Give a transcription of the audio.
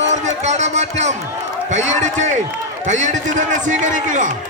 George Kadamattom. കൈയടിച്ച് കൈയടിച്ച് തന്നെ സ്വീകരിക്കുക.